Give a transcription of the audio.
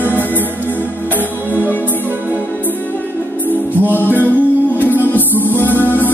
Poate un om supărat.